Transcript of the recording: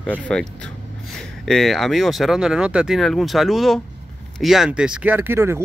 Perfecto. Amigos, cerrando la nota, ¿tiene algún saludo? Y antes, ¿qué arquero les